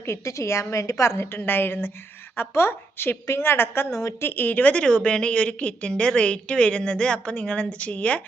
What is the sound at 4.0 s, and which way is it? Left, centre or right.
Speech, left.